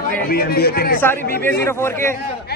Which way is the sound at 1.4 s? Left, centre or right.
Centre.